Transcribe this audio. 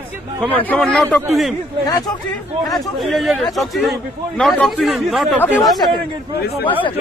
Come on, come on, now talk to him. Can I talk to you? Can I talk to you? Yeah, talk to him. Now talk to him. Now talk to him. Okay, one second. One second.